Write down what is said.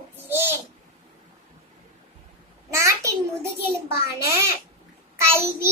போகிறேன். நாட்டின் முதுகெலும்பான கல்வி.